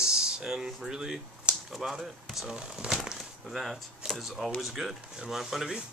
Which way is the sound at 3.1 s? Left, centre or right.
Centre.